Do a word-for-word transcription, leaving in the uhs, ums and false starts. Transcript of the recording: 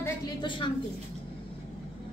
দেখলেই তো শান্তি।